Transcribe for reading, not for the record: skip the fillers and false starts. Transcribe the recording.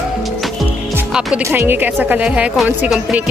आपको दिखाएंगे कैसा कलर है, कौन सी कंपनी के।